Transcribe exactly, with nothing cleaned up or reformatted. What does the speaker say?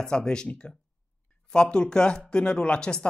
Viața veșnică. Faptul că tânărul acesta